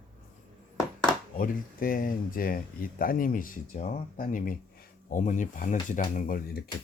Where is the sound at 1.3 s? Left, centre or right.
Left.